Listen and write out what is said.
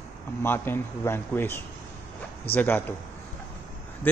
A Martin Vanquish Zagato.